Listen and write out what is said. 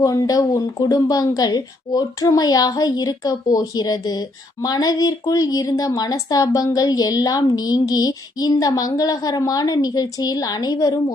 கொண்ட உன் குடும்பங்கள் ஒற்றுமையாக இருக்க போகிறது. மனதிற்குள் இருந்த மனஸ்தாபங்கள் எல்லாம் நீங்கி இந்த மங்களகரமான நிகழ்ச்சியில் அனைவரும்.